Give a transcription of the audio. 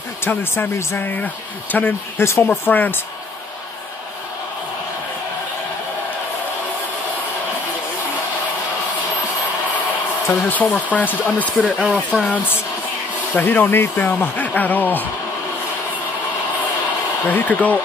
Telling Sami Zayn, telling his former friends. Telling his former friends, his Undisputed Era friends, that he don't need them at all. That he could go